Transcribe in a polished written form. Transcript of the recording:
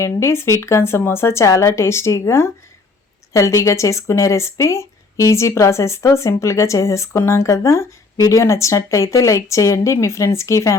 అండి sweet corn samosa చాలా టేస్టీగా హెల్తీగా చేసుకునే రెసిపీ. ఈజీ ప్రాసెస్తో సింపుల్గా చేసేసుకున్నాం కదా. వీడియో నచ్చినట్లయితే లైక్ చేయండి, మీ ఫ్రెండ్స్కి.